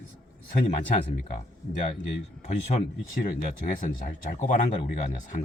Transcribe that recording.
선이 많지 않습니까? 이제 이게 포지션 위치를 이제 정해서 이제 잘 꼽아놓은 걸 우리가 이제 산.